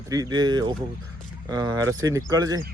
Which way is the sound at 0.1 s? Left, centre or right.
Centre.